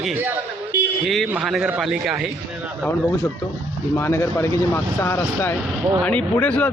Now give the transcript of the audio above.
ही महानगरपालिका आहे, आपण बघू शकतो. ही महानगरपालिकेची मागचा हा रस्ता आहे आणि पुढे सुद्धा.